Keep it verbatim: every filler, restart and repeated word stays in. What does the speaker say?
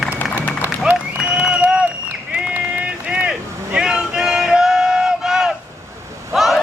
Baskılar bizi yıldıramaz.